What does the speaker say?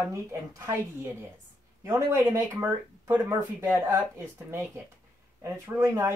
Neat and tidy it is. The only way to put a Murphy bed up is to make it. And it's really nice.